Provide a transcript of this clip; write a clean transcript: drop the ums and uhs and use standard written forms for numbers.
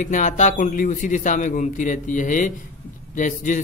लेकिन अतः कुंडली उसी दिशा में घूमती रहती है जिस।